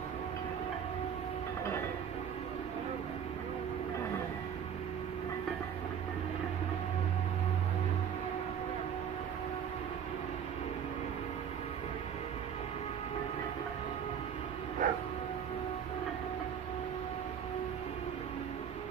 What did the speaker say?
(no speech)